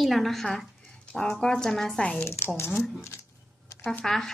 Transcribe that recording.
แล้วนะคะ เราก็จะมาใส่ผง ฟ้า